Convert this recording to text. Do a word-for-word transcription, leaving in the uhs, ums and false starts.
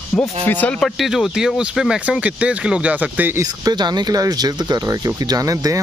वो फिसल पट्टी जो होती है उस पर मैक्सिमम कितने एज के लोग जा सकते हैं? इस पे जाने के लिए आयुष जिद कर रहा है क्योंकि जाने दें।